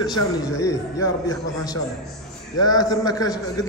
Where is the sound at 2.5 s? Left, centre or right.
Centre.